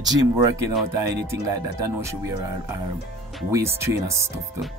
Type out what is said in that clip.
Gym working out or anything like that. I know she wear her waist trainer stuff too.